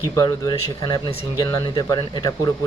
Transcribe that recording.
কিপারও দূরে, সেখানে আপনি সিঙ্গেল না নিতে পারেন, এটা পুরোপুরি।